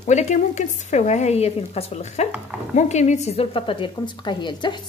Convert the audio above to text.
ولكن ممكن تصفيوها، ها هي فين بقات في الآخر. ممكن ملي تهزوا البطاطا ديالكم تبقى هي لتحت.